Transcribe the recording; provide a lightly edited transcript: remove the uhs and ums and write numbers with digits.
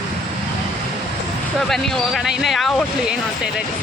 So ಬನ್ನಿ ಹೋಗೋಣ. ಇನ್ನು ಯಾವ ಹೋಟ್ಲು ಏನು ಅಂತ ಎಲ್ಲ.